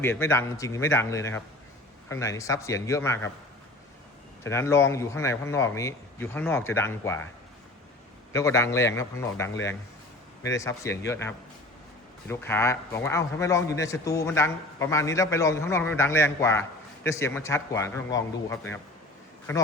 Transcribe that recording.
เบสไม่ดังจริงไม่ดังเลยนะครับ ข้างในนี้ซับเสียงเยอะมากครับ ฉะนั้นลองอยู่ข้างในข้างนอกนี้ อยู่ข้างนอกจะดังกว่า แล้วก็ดังแรงนะครับ ข้างนอกดังแรง ไม่ได้ซับเสียงเยอะนะครับ ลูกค้าบอกว่าเอ้าทำไมลองอยู่ในสตูมันดังประมาณนี้แล้วไปลองอยู่ข้างนอกทำไมมันดังแรงกว่าแต่เสียงมันชัดกว่าก็ต้องลองดูครับนะครับ